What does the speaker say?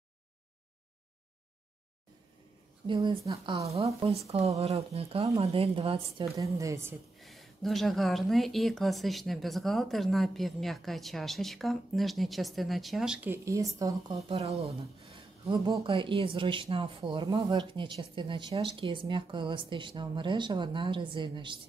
Білизна Ава польського виробника, модель 2110. Дуже гарний і класичний бюстгальтер, напівм'яка чашечка, нижня частина чашки із тонкого поролону. Глибока і зручна форма, верхня частина чашки із м'якого еластичного мережива на резиночці.